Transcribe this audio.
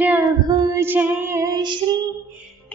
प्रभु जय श्री।